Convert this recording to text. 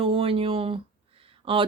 Еоніум.